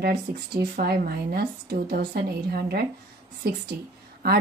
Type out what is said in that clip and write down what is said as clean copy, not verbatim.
65 minus 2860. ആ.